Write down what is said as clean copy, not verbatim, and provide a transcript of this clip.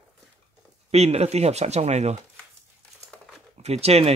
Pin đã được tích hợp sẵn trong này rồi. Phía trên này.